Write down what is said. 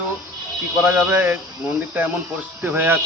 কি করা যাবে, মন্দিরটা এমন পরিস্থিতি হয়ে আছে।